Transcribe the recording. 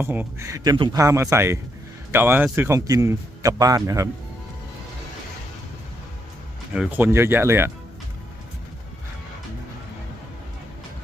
โอ้โหเตรียมถุงผ้ามาใส่ กะว่าซื้อของกินกลับบ้านนะครับ เออคนเยอะแยะเลยอ่ะ